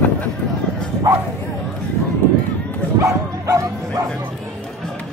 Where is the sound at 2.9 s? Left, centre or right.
Right.